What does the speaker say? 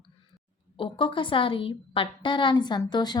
ఒక్కొక్కసారి పట్టరాని సంతోషం.